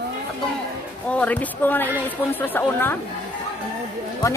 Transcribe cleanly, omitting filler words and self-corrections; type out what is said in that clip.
Atong oh, Rebisco na ilang sponsor sa una.